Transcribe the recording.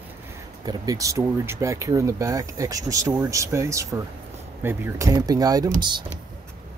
Got a big storage back here in the back, extra storage space for maybe your camping items.